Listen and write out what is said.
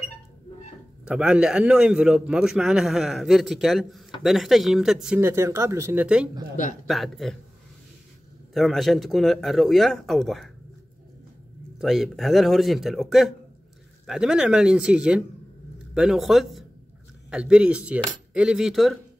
طبعا لأنه envelope ما بش معانا vertical، بنحتاج نمتد سنتين قبل وسنتين بعد. بعد، إيه تمام، عشان تكون الرؤية أوضح. طيب، هذا ال horizontal، okay. بعد ما نعمل ال incision بنأخذ ال periosteal elevator.